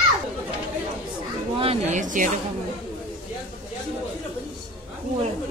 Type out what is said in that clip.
ꯋꯥꯅꯤꯌꯦ ꯆꯤꯌꯔꯗ ꯐꯝꯕ꯫